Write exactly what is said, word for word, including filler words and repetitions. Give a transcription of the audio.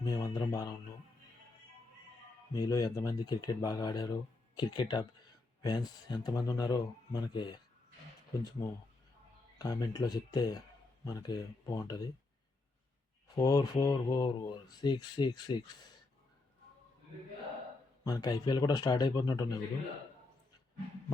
మేమందరం బాగానే ఉన్నాం. మీలో ఎంతమంది క్రికెట్ బాగా ఆడారో, క్రికెట్ ఫ్యాన్స్ ఎంతమంది ఉన్నారో మనకి కొంచెము కామెంట్లో చెప్తే మనకి బాగుంటుంది. Four four four four six six six. మనకి ఐపీఎల్ కూడా స్టార్ట్ అయిపోతున్నట్టుంది ఇప్పుడు.